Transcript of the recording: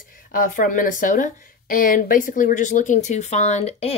from Minnesota. And basically we're just looking to find